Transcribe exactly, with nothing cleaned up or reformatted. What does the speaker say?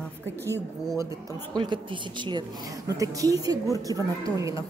В какие годы, там, сколько тысяч лет. Но такие фигурки в Анатолии находятся.